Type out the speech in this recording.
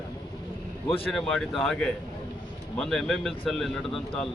ಘೋಷಣೆ ಮಾಡಿದ್ದ ಹಾಗೆ ಮೊನ್ನೆ MM ಮಿಲ್ಸಲ್ಲಿ ನಡೆದಂಥ.